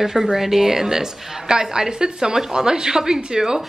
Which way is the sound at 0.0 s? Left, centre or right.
Centre.